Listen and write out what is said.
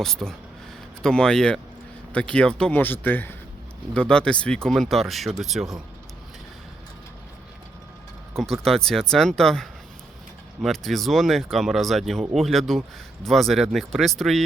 Хто має такі авто, можете додати свій коментар щодо цього. Комплектація Цента, мертві зони, камера заднього огляду, два зарядних пристрої.